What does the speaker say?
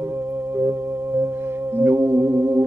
Nu.